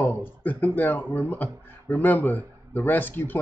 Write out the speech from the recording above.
Now, remember, the rescue plan.